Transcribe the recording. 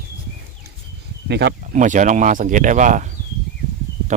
นี่ครับเมื่อเฉือนออกมาสังเกตได้ว่า